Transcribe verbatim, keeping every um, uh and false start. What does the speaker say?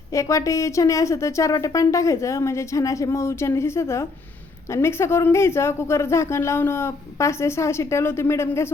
एक वाटी चणे असेल तर चार वाटे पाणी टाकायचं, म्हणजे छान असे मऊ चणे शिजतं. आणि मिक्स करून घ्यायचं. कुकर झाकण लावून पाच ते सहा शिट्ट्या लावते मिडियम गॅस.